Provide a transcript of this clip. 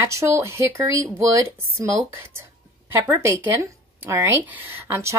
Natural hickory wood smoked pepper bacon. All right. I'm